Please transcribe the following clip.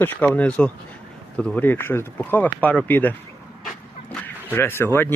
Точка внизу. Тут вгорі, якщо до пухових пару піде. Вже сьогодні.